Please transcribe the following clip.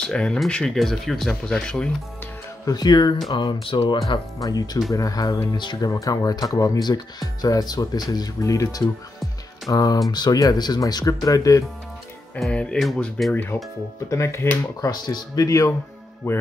And let me show you guys a few examples actually. So here, so I have my YouTube and I have an Instagram account where I talk about music. So that's what this is related to. So yeah, this is my script that I did, and it was very helpful. But then I came across this video where